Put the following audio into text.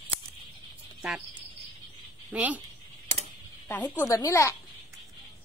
ตัด นี่ ตัดให้กุดแบบนี้แหละ